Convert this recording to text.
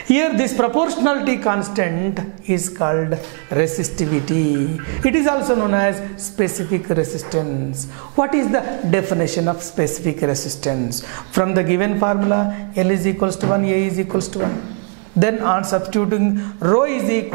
Here this proportionality constant is called resistivity. It is also known as specific resistance. What is the definition of specific resistance? From the given formula, L is equals to 1, A is equals to 1. Then on substituting rho is equal